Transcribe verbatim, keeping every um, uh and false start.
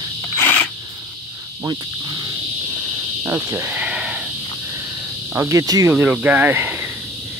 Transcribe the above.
Boink. Okay. I'll get you, little guy.